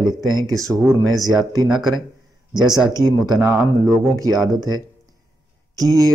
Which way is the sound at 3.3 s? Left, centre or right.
Centre.